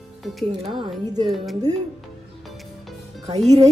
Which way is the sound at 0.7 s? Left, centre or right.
Centre.